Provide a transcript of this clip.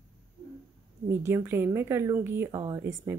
Medium flame में कर लूँगी और इसमें।